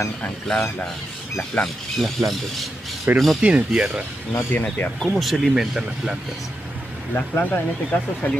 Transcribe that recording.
Ancladas las plantas. Las plantas. Pero no tiene tierra. No tiene tierra. ¿Cómo se alimentan las plantas? Las plantas en este caso se alimentan.